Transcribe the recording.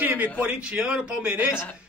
Time corintiano, palmeirense.